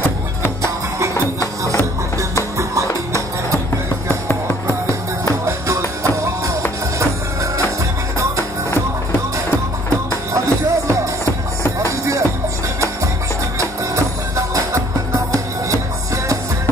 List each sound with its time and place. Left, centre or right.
0.6 s music: right
2.5 s music: right
4.1 s music: left
5.2 s music: right
10.3 s music: right
13.6 s music: right